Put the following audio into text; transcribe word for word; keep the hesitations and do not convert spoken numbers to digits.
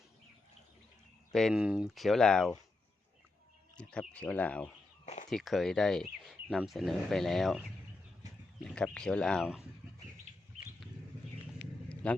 เป็นเขียวลาว นะครับเขียวลาว ที่เคยได้นำเสนอไปแล้ว นะครับเขียวลาว หลัง